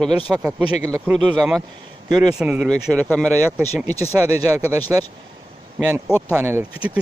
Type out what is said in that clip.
Oluyoruz. Fakat bu şekilde kuruduğu zaman görüyorsunuzdur belki, şöyle kameraya yaklaşayım. İçi sadece arkadaşlar, yani ot taneleri, küçük küçük.